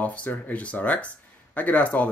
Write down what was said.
Officer, AgelessRx. I get asked all the